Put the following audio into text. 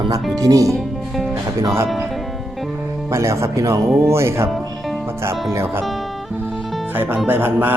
ำนักอยู่ที่นี่นะครับพี่น้องครับ มาแล้วครับพี่น้องโอ้ยครับมากราบกันแล้วครับ ใครผ่านไปผ่านมา